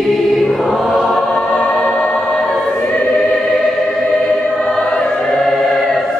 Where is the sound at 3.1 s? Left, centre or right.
Centre.